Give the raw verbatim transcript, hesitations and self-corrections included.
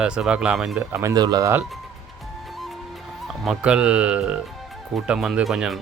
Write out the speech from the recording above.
செவ்வாய்க்கிழமை அமைந்து அமைந்துள்ளதால் மக்கள் கூட்டம் வந்து கொஞ்சம்.